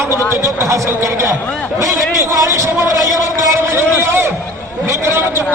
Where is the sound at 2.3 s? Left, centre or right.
Right.